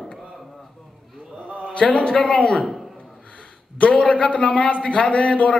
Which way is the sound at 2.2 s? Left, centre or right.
Left.